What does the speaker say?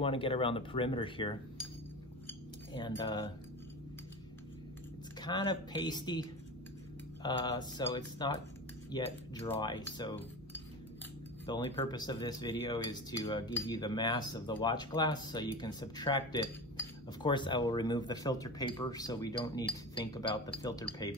Want to get around the perimeter here, and it's kind of pasty, so it's not yet dry. So the only purpose of this video is to give you the mass of the watch glass so you can subtract it. Of course, I will remove the filter paper so we don't need to think about the filter paper.